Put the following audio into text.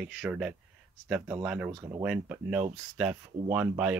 Make sure that Steph DeLander was going to win, but no, Steph won by a